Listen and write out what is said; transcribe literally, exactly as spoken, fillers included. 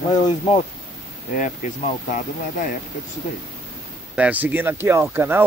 Mas o esmalte? É, porque esmaltado não é da época disso daí. Galera, seguindo aqui, ó, o canal.